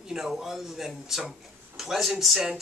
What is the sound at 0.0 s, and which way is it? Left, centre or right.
Speech, centre.